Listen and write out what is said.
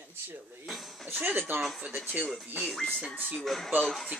Chili. I should have gone for the two of you since you were both.